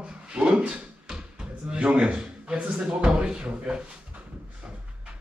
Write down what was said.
Und? Junge. Jetzt ist der Druck aber richtig hoch, gell?